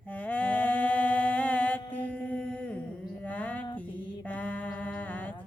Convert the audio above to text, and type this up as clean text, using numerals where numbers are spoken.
He tu a ti ba.